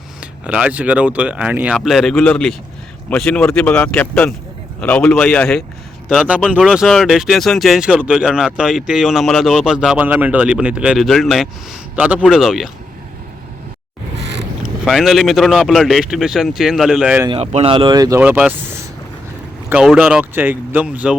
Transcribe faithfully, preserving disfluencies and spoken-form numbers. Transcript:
राज गरवतोय आणि आपल्या रेग्युलरली मशीनवरती बघा कॅप्टन राहुलबाई आहे. तर आता आपण थोडंसं डेस्टिनेशन चेंज करतोय, कारण आता इथे येऊन आम्हाला जवळपास दहा पंधरा मिनटं झाली, पण इथे काही रिझल्ट नाही. तर आता पुढे जाऊया. फायनली मित्रांनो, आपलं डेस्टिनेशन चेंज झालेलं आहे आणि आपण आलो आहे जवळपास कवडा रॉकच्या एकदम जवळ.